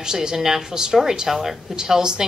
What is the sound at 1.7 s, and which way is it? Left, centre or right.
Speech, right.